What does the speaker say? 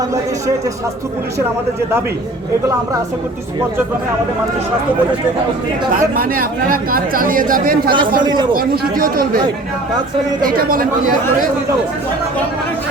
বাংলাদেশে যে স্বাস্থ্য পুলিশের আমাদের যে দাবি, এগুলো আমরা আশা করতেছি পর্যায়ক্রমে আমাদের মাননীয় স্বাস্থ্য উপদেষ্টা এখানে উপস্থিত আছেন। তার মানে আপনারা কাজ চালিয়ে যাবেন, সাথে কাজ চালিয়ে যাবো। কর্মসূচিও চলবে। কাজ চালিয়ে যাবো। এটা বলেন ক্লিয়ার করে। চালিয়ে যাবো।